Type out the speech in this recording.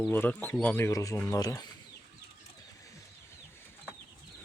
Olarak kullanıyoruz onları.